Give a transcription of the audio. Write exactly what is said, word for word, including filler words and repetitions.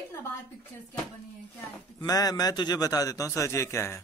ना बाहर पिक्चर्स क्या बनी है, क्या है। मैं मैं तुझे बता देता हूँ सर ये क्या है।